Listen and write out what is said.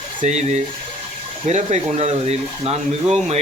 செய்து பிறப்பை கொண்டாடுவதில் நான் மிகவும்.